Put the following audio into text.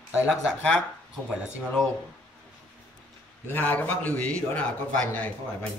Tay lắc dạng khác, không phải là Shimano. Thứ hai các bác lưu ý đó là con vành này không phải vành.